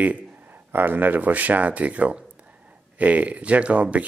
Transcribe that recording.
Al nervo sciatico e Giacobbe.